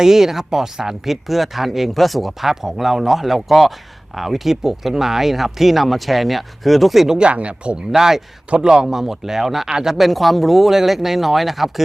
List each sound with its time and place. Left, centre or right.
0.0 s speech: centre
7.2 s speech: right
7.9 s speech: centre
8.4 s speech: right
10.1 s speech: centre